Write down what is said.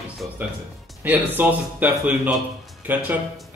Sauce, that's it. Yeah, the sauce is definitely not ketchup.